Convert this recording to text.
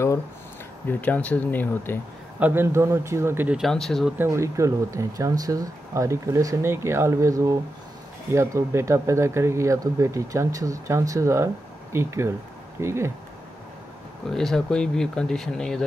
और जो चांसेस नहीं होते। अब इन दोनों चीज़ों के जो चांसेस होते हैं वो इक्वल होते हैं। Chances are equal, ऐसे नहीं कि ऑलवेज वो या तो बेटा पैदा करेगी या तो बेटी, chances are equal, ठीक है। ऐसा कोई भी कंडीशन नहीं है।